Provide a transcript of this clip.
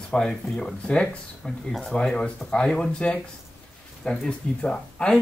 2, 4 und 6 und E2 aus 3 und 6, dann ist dieser